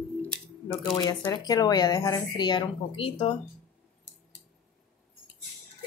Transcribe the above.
Lo que voy a hacer es que lo voy a dejar enfriar un poquito.